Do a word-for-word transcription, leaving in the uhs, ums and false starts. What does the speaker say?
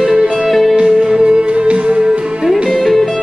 (no speech)